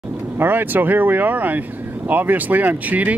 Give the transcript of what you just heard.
All right, so here we are. Obviously I'm cheating.